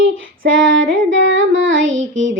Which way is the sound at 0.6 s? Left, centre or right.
Right.